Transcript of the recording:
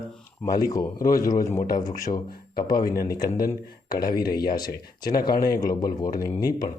માલિકો રોજ રોજ મોટા વૃક્ષો કપાવીને નિકંદન કઢાવી રહ્યા છે, જેના કારણે ગ્લોબલ વોર્મિંગની પણ.